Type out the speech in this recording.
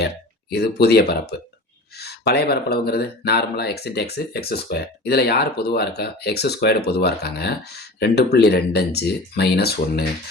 இது புதிய பரப்பு. பழைய பரப்பளவுங்கிறது நார்மலாக X into X X square. இதில் யார் பொதுவாக இருக்கா? எக்ஸ் ஸ்கொயர்டு பொதுவாக இருக்காங்க. 2.25 மைனஸ் 1.